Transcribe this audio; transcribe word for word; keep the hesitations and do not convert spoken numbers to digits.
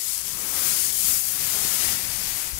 (no speech)